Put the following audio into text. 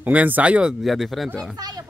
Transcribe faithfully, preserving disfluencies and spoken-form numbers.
Un ensayo ya es diferente, ¿va?